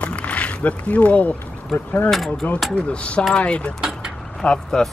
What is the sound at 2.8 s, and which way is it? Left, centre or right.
Speech, left.